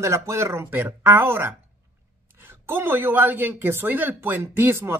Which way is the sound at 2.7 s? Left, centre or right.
Right.